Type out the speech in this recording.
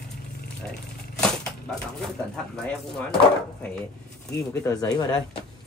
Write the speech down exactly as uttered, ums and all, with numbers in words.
Đấy. Bác đóng rất là cẩn thận và em cũng nói là bác cũng phải ghi một cái tờ giấy vào đây.